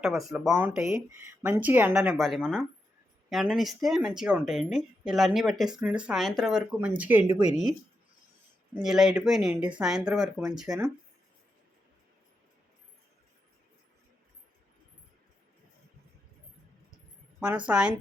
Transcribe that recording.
అసలు బాగుంటాయి. మంచిగా ఎండనివ్వాలి మనం. ఎండనిస్తే మంచిగా ఉంటాయండి. ఇలా అన్నీ పట్టేసుకుని సాయంత్రం వరకు మంచిగా ఎండిపోయినాయి. ఇలా ఎండిపోయినాయండి సాయంత్రం వరకు మంచిగాను. మనం సాయంత్రం.